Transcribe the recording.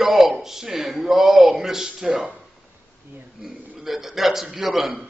All sin, we all misstep. Yeah. That's a given.